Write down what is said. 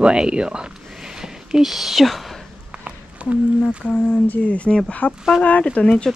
わいよ。よいしょ。こんな感じですね。やっぱ葉っぱがあるとね、ちょっ